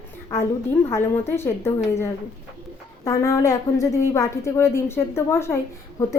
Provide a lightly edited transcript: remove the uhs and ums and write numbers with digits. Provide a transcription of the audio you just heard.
আলু ডিম ভালো মতোই সেদ্ধ হয়ে যাবে। তা না হলে এখন যদি ওই বাটিতে করে ডিম সেদ্ধ বসাই, হতে।